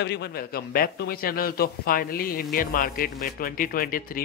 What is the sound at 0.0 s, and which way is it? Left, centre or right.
Speech, left.